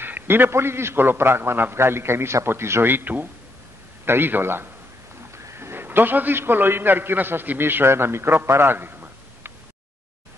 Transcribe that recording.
Είναι πολύ δύσκολο πράγμα να βγάλει κανείς από τη ζωή του τα είδωλα. Τόσο δύσκολο είναι, αρκεί να σας θυμίσω ένα μικρό παράδειγμα.